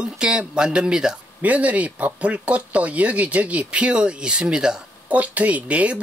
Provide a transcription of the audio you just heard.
게 만듭니다. 며느리 밥풀꽃도 여기저기 피어 있습니다. 꽃의 내부.